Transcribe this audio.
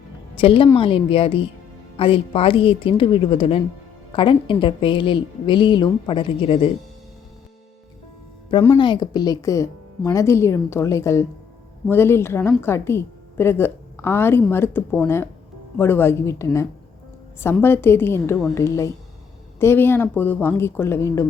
செல்லம்மாளின் வியாதி அதில் பாதியை தின்று விடுவதுடன் கடன் என்ற பெயரில் வெளியிலும் படருகிறது. பிரம்மநாயக பிள்ளைக்கு மனதில் எழும் தொல்லைகள் முதலில் ரணம் காட்டி பிறகு ஆறி மறுத்து போன வடுவாகிவிட்டன. சம்பள தேதி என்று ஒன்றில்லை. தேவையான போது வாங்கிக் கொள்ள வேண்டும்.